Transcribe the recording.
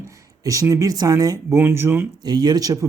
Şimdi bir tane boncuğun yarıçapı